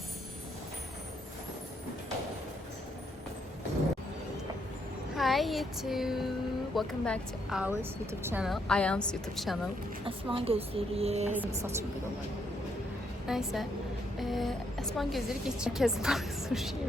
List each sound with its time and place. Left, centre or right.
5.1 s speech: centre
10.1 s speech: right
11.3 s speech: centre
13.2 s a woman's voice: centre